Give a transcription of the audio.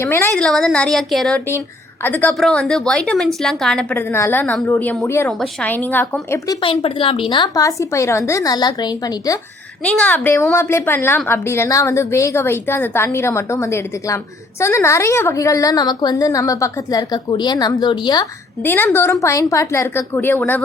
ஏன்னா இதில் வந்து நிறையா கெரோட்டின், அதுக்கப்புறம் வந்து வைட்டமின்ஸ்லாம் காணப்படுறதுனால நம்மளுடைய முடியை ரொம்ப ஷைனிங்காக இருக்கும். எப்படி பயன்படுத்தலாம் அப்படின்னா, பாசிப்பயிரை வந்து நல்லா கிரைண்ட் பண்ணிவிட்டு நீங்கள் அப்படியேவும் அப்ளை பண்ணலாம். அப்படி இல்லைன்னா வந்து வேக வைத்து அந்த தண்ணீரை மட்டும் வந்து எடுத்துக்கலாம். ஸோ வந்து நிறைய வகைகளில் நமக்கு வந்து நம்ம பக்கத்தில் இருக்கக்கூடிய நம்மளுடைய தினம்தோறும் பயன்பாட்டில் இருக்கக்கூடிய உணவு.